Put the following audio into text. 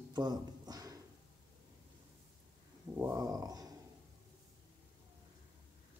Superb. Wow.